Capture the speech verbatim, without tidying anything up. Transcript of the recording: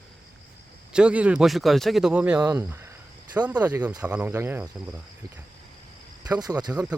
저기를 보실까요? 저기도 보면 전부 다 지금 사과 농장이에요. 전부 다 이렇게 평수가 적은 평.